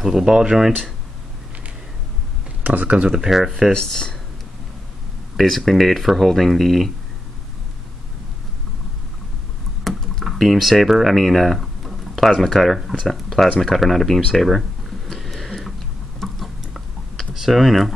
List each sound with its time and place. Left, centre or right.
0.0 s speech: centre
2.6 s speech: right
3.1 s speech: centre
3.7 s speech: centre
5.7 s speech: centre
9.8 s speech: centre
15.1 s a sound: centre
17.3 s speech: centre